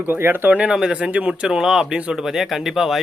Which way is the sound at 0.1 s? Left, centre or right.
Right.